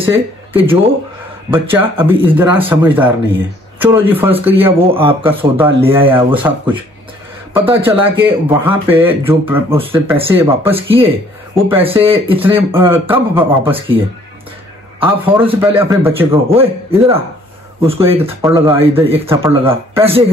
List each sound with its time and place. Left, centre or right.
0.0 s speech: centre
4.7 s speech: centre
10.8 s speech: centre
15.0 s speech: centre
19.0 s speech: centre